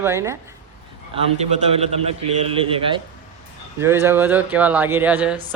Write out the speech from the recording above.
ભાઈને આમથી બતાવો એટલે તમને ક્લિયરલી દેખાય. જોઈ શકો છો કેવા લાગી રહ્યા છે.